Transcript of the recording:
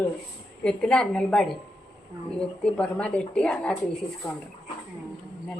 ఎత్తినారు నిలబడి ఎత్తి బుర్ర మీద ఎట్టి అలా తీసేసుకోండి.